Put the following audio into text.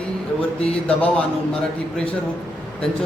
वरती दबाव आणून, मराठी प्रेशर त्यांच्यावर.